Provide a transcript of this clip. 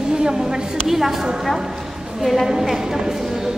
Giriamo verso di là sopra nella lunetta possiamo.